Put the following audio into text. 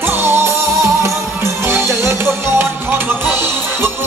ทองเจอคนงอนทอนว่าคน